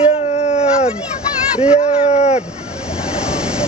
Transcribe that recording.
Rian. Rian.